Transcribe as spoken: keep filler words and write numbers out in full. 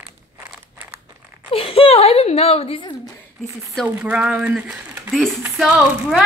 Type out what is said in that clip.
I don't know. This is this is so brown. This is so brown.